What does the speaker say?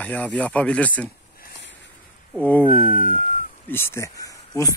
Ya abi yapabilirsin. Oo, işte.